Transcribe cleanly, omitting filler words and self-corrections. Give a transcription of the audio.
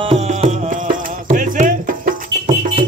कैसे?